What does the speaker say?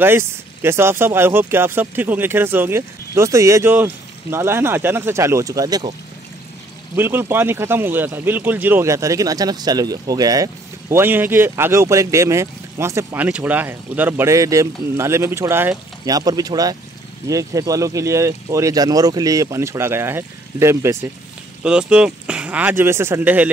Guys कैसे हो आप सब? I hope कि आप सब ठीक होंगे, खैर से होंगे। दोस्तों ये जो नाला है ना अचानक से चालू हो चुका है। देखो बिल्कुल पानी ख़त्म हो गया था, बिल्कुल जीरो हो गया था, लेकिन अचानक से चालू हो गया है। हुआ यूँ है कि आगे ऊपर एक डैम है, वहाँ से पानी छोड़ा है, उधर बड़े डैम नाले में भी छोड़ा है, यहाँ पर भी छोड़ा है। ये खेत वालों के लिए और ये जानवरों के लिए ये पानी छोड़ा गया है डैम पे से। तो दोस्तों आज वैसे संडे है।